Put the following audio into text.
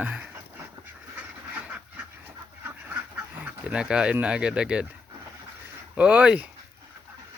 Kinakain na agad-agad. Oy!